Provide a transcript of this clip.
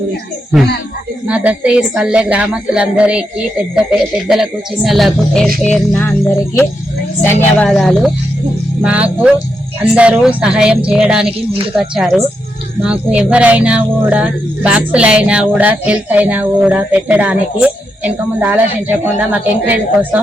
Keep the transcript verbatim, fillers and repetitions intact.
మా దస్తగిరిపల్లె గ్రామస్తులందరికీ, పెద్ద పెద్దలకు, చిన్నలకు పేరు పేరున అందరికీ ధన్యవాదాలు. మాకు అందరూ సహాయం చేయడానికి ముందుకొచ్చారు. మాకు ఎవరైనా కూడా బాక్సులు అయినా కూడా, సెల్స్ అయినా కూడా పెట్టడానికి వెనక ముందు ఆలోచించకుండా మాకు ఎంకరేజ్ కోసం.